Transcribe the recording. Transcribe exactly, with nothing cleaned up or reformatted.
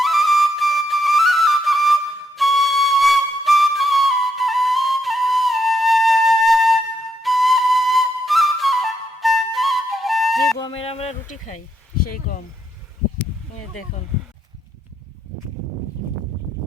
যে গমের আমরা রুটি খাই সেই গম, এই দেখুন।